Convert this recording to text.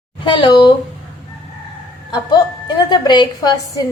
hello, അപ്പോൾ ഇന്നത്തെ ബ്രേക്ക്ഫാസ്റ്റിന്റെ